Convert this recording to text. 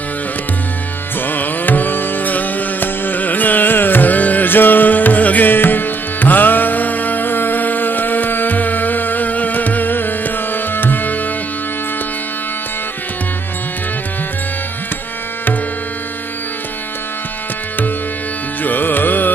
कौन जोगी आया।